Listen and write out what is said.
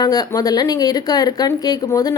முதல்ல நீங்கள் இருக்கா இருக்கான்னு கேட்கும்போது.